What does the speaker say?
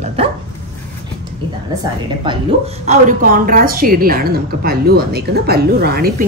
ഇതാണ് സാരിയുടെ പല്ലു. ആ ഒരു കോൺട്രാസ്റ്റ് ഷെയ്ഡിലാണ് നമുക്ക് പല്ലു വന്നേക്കുന്നത്. പല്ലു റാണി.